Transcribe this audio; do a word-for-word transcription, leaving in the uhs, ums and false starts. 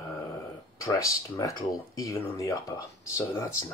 Uh, pressed metal even on the upper, so that's nice.